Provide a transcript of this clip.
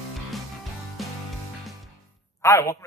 Hi, welcome.